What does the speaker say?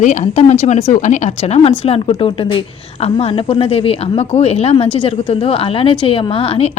అంత మంచి మనసు అని అర్చన మనసులో అనుకుంటూ ఉంటుంది. అమ్మ అన్నపూర్ణదేవి, అమ్మకు ఎలా మంచి జరుగుతుందో అలానే చేయమ్మా అని.